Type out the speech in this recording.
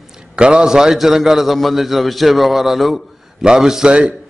కళా సాహిత్య రంగాలకు సంబంధించిన విషయ వ్యవహారాలు లాభిస్తాయి.